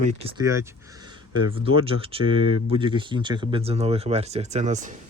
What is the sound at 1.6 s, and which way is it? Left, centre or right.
Speech, centre.